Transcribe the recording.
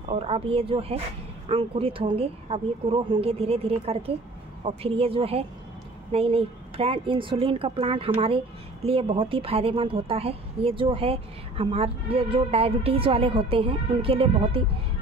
और अब ये जो है अंकुरित होंगे, अब ये ग्रो होंगे धीरे धीरे करके। और फिर ये जो है नई नई फ्रेंड, इंसुलिन का प्लांट हमारे लिए बहुत ही फ़ायदेमंद होता है। ये जो है हमारे जो डायबिटीज़ वाले होते हैं उनके लिए बहुत ही।